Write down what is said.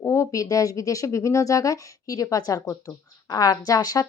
ও দেশ বিদেশে বিভিন্ন জায়গায় হিরে পাচার করতো। আর যার সাথে।